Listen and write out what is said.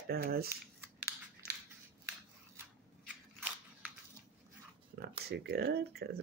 Does. Not too good because